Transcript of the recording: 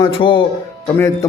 છો તમે.